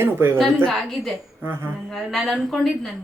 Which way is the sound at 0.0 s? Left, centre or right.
Right.